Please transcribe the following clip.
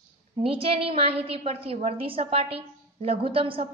નીચેની માહિતી પરથી વર્દી સપાટી, લઘુત્તમ સપાટી.